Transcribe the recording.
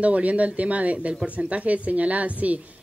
Volviendo al tema del porcentaje, señalaba, sí.